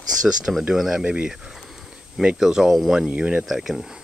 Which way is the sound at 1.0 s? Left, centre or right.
Right.